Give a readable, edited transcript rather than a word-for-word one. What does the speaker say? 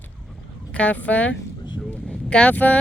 Kaffa. For sure. Kaffa.